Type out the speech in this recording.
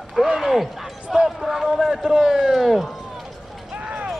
1, stop cronometru!